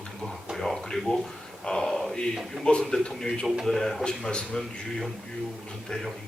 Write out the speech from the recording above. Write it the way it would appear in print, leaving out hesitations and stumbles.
것 같고요. 그리고 이 윤보선 대통령이 조금 전에 하신 말씀은 무슨 대령.